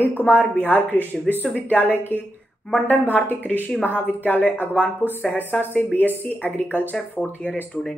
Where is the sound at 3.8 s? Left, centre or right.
Left.